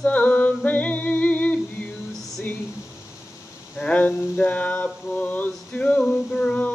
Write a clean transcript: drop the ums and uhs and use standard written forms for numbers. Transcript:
A maid, you see, and apples do grow.